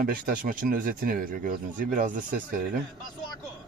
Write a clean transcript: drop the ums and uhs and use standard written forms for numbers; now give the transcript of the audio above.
Beşiktaş maçının özetini veriyor gördüğünüz gibi. Biraz da ses verelim.